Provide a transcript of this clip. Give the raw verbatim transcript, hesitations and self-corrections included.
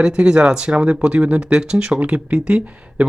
থেকে যারা আজকের আমাদের প্রতিবেদনটি দেখছেন, সকলকে প্রীতি এবং।